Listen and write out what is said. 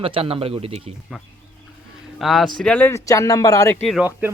আমরা 4 নাম্বার গরুটি দেখি। সিরিয়ালের 4 নাম্বার আরেকটি রক্তের।